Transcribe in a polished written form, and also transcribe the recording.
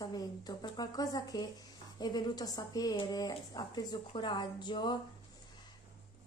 Per qualcosa che è venuto a sapere, ha preso coraggio.